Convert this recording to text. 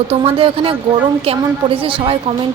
তোমাদের ওখানে গরম কেমন পড়েছে সবাই কমেন্ট।